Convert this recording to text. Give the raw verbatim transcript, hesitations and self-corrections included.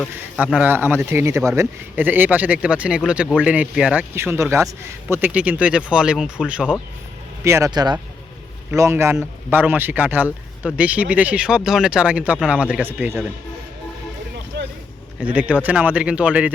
আপনারা আমাদের থেকে নিতে পারবেন। এই যে এই পাশে দেখতে পাচ্ছেন, এগুলো হচ্ছে গোল্ডেন এইট পেয়ারা, কি সুন্দর গাছ, প্রত্যেকটি কিন্তু এই যে ফল এবং ফুল সহ পেয়ারা চারা, লঙ্গান, বারো মাসি কাঁঠাল, তো দেশি বিদেশি সব ধরনের চারা কিন্তু আপনারা আমাদের কাছে পেয়ে যাবেন। এই যে দেখতে পাচ্ছেন, আমাদের কিন্তু অলরেডি।